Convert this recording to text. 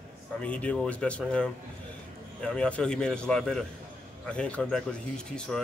I mean, he did what was best for him. And, I mean, I feel he made us a lot better. Him coming back was a huge piece for